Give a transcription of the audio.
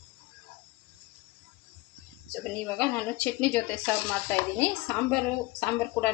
So ಬನ್ನಿ, ಇವಾಗ ನಾನು ಚಟ್ನಿ ಜೊತೆ ಸರ್ವ್ ಮಾಡ್ತಾಯಿದ್ದೀನಿ. ಸಾಂಬಾರು ಕೂಡ.